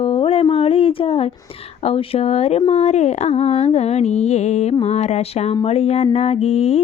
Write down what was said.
મળી જાય અવસર મારે આંગણીએ. મારા શામળિયાના ગીત.